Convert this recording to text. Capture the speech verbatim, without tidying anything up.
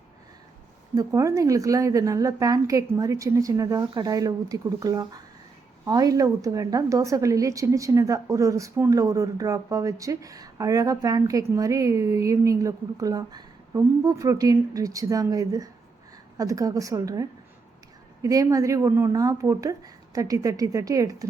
இந்த குழந்தைங்களுக்கெல்லாம் இதை நல்லா பேன் கேக் மாதிரி சின்ன சின்னதாக கடாயில் ஊற்றி கொடுக்கலாம். ஆயிலில் ஊற்ற வேண்டாம், தோசைக்கல்லிலே சின்ன சின்னதாக ஒரு ஒரு ஸ்பூனில் ஒரு ஒரு ட்ராப்பாக வச்சு அழகாக பேன் கேக் மாதிரி ஈவினிங்கில் கொடுக்கலாம். ரொம்ப ப்ரோட்டீன் ரிச் தாங்க இது, அதுக்காக சொல்கிறேன். இதே மாதிரி ஒன்று ஒன்றா போட்டு தட்டி தட்டி தட்டி எடுத்து.